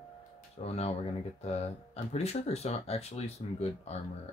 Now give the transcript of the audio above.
So now we're gonna get the... I'm pretty sure there's actually some good armor.